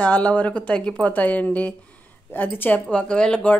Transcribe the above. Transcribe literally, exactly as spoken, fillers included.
చాలా వరకు తగ్గిపోతాయండి. అది చె ఒకవేళ గొడవ.